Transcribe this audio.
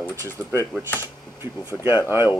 Which is the bit which people forget. I always